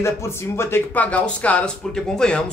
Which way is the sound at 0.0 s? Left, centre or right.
Left.